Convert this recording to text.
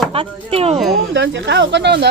Qab tiag.